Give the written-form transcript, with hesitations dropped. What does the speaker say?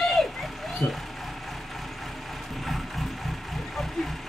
Sir.